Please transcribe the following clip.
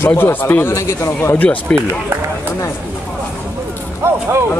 Ma giù a spillo. Ma giù a spillo. Non è spillo.